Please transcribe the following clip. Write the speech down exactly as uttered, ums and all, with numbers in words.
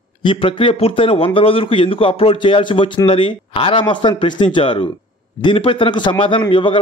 ఈ ప్రక్రియ పూర్తయిన వంద రోజులకు ఎందుకు అప్లోడ్ చేయాల్సి వచ్చిందని ఆరా మస్తాన్ ప్రశ్నించారు. దీనిపై తనకు సమాధానం ఇవ్వగల.